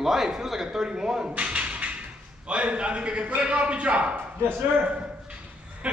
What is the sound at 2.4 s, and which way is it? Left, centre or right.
A man's voice, right.